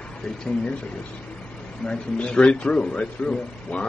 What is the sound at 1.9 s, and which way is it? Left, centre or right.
A man's voice, centre.